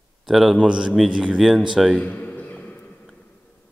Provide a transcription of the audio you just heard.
Teraz możesz mieć ich więcej.